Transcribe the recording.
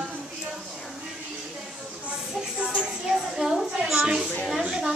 66 years ago, See with all the